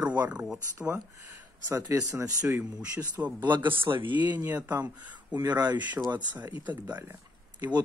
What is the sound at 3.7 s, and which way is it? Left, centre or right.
Speech, right.